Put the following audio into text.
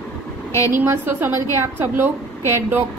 Animals तो समझ गए आप सब लोग, कैट डॉग।